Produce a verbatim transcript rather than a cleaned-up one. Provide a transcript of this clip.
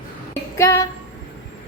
ഇക്ക.